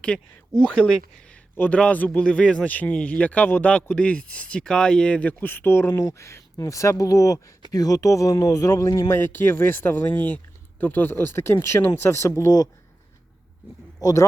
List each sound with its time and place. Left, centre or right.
0.6 s a man's voice: centre
1.5 s a man's voice: left
6.0 s speech: left
9.0 s speech: left
14.0 s speech: left